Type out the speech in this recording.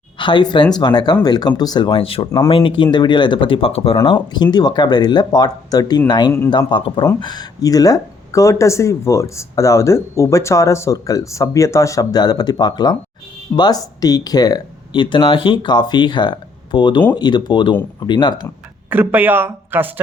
Hi friends, வணக்கம். Welcome to Selva institute. நம்ம இன்றைக்கி இந்த வீடியோவில் எதை பற்றி பார்க்க போகிறோம்னா, ஹிந்தி வொக்காபுலரியில் பார்ட் 39 தான் பார்க்க போகிறோம். இதில் கர்டசி வேர்ட்ஸ், அதாவது உபச்சார சொற்கள், சப்யதா சப்த, அதை பற்றி பார்க்கலாம். பஸ் டீக் ஹே, இத்தனா he coffee ஹ, போதும், இது போதும் அப்படின்னு அர்த்தம். கிருப்பையா கஷ்ட.